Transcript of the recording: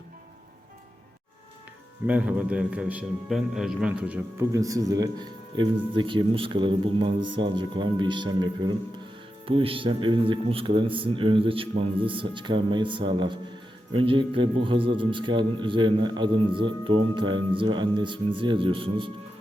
Merhaba değerli kardeşlerim, ben Ercüment Hoca. Bugün sizlere evinizdeki muskaları bulmanızı sağlayacak olan bir işlem yapıyorum. Bu işlem evinizdeki muskaların sizin önünüze çıkarmayı sağlar. Öncelikle bu hazırladığımız kağıdın üzerine adınızı, doğum tarihinizi ve anne isminizi yazıyorsunuz.